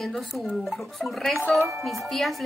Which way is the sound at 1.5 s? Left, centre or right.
Right.